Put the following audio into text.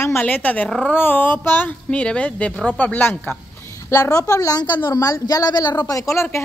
Maleta de ropa, mire, ve, de ropa blanca. La ropa blanca normal, ya la ve la ropa de color, que es